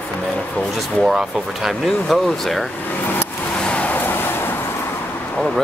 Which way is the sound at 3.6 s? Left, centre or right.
Centre.